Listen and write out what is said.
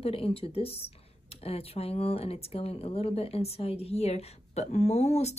Bit into this triangle, and it's going a little bit inside here, but most